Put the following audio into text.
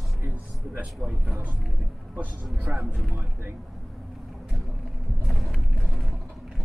Is the best way personally. Buses and trams are my thing.